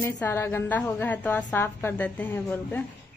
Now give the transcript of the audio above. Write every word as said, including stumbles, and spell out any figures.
सारा गंदा हो गया है तो आज साफ कर देते हैं बोल के।